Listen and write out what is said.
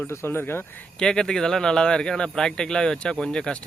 சொல்லிட்டு சொல்லியிருக்காங்க. கேட்கறதுக்கு இதெல்லாம் நல்லா தான் இருக்குது. ஆனால் ப்ராக்டிக்கலாக வச்சா கொஞ்சம் கஷ்டம்.